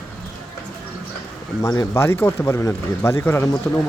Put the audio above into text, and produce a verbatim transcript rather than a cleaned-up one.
মানে বাড়ি করতে পারবেন আর কি, বাড়ি করার মতন।